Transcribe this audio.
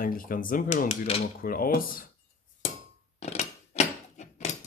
Eigentlich ganz simpel und sieht auch noch cool aus.